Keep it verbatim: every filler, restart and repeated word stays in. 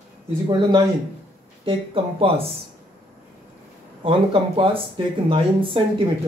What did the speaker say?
Is equal to nine. Take compass. On compass take nine centimeter.